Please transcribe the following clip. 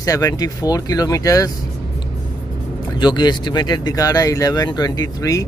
74 kilometres, जो कि estimated दिखा रहा है 11:23।